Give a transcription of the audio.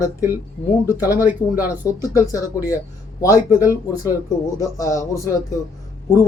3 தலைமுறைக்கு உண்டான சொத்துக்கள் சேரக்கூடிய வாய்ப்புகள் ஒரு சிலருக்கு.